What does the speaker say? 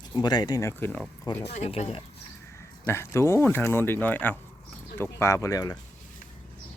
บ่ได้ได้นะขึ้นออกคนละเป็นขยะ นะตูนทางโน้นเด็กน้อยเอ้า ตกปลาไปแล้วเลย